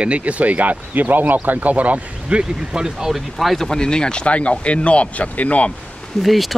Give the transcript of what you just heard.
Nicht, ist doch egal. Wir brauchen auch keinen Kofferraum. Wirklich ein tolles Auto. Die Preise von den Dingern steigen auch enorm, Schatz, enorm. Will ich.